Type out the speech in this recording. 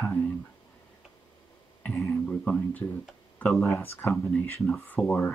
Time. And we're going to the last combination of 4.